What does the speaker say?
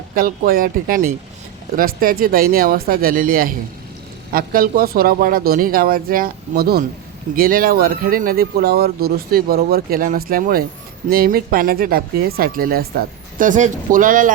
अक्कलकुवा या ठिकाणी रस्त्याची दयनीय अवस्था झालेली आहे. अक्कलकुवा सोरापाडा दोन्ही गावाच्या मधून गेलेल्या वरखेडी नदी पुलावर दुरुस्ती बरोबर केल्या नसल्यामुळे नेहमीच पाण्याचे डाबके हे साचलेले असतात. तसेच पुलाला.